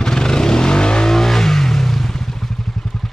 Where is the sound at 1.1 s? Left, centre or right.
Centre.